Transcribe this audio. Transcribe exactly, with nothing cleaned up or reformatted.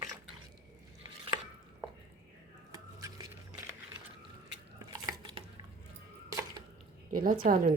ఇలా చాలండి.